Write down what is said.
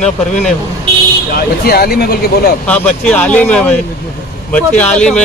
परवीन है। बच्ची आलिम है बोल के बोलो आप। हाँ, बच्ची आलिम है भाई, बच्ची आलिम है।